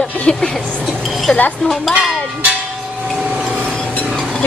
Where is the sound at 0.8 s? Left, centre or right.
Centre.